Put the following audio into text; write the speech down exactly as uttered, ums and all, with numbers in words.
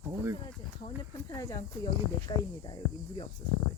어이. 편편하지, 전혀 편편하지 않고 여기 냇가입니다. 여기 물이 없어서 그렇지.